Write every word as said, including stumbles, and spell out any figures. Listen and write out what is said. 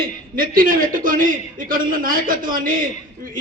నెత్తిన పెట్టుకొని ఇక్కడున్న నాయకత్వాన్ని.